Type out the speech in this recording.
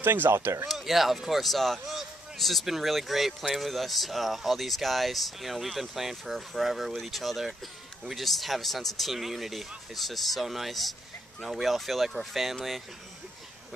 Things out there. Yeah, of course. It's just been really great playing with us, all these guys. You know, we've been playing for forever with each other, and we just have a sense of team unity. It's just so nice. You know, we all feel like we're family.